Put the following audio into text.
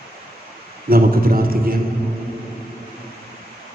നമുക്ക് പ്രാർത്ഥിക്കാം.